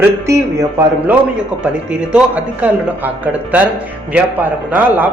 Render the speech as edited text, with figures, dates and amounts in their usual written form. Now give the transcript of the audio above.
వృత్తి వ్యాపారంలో మీ యొక్క పనితీరుతో అధికారులను ఆకడతారు. వ్యాపారమున.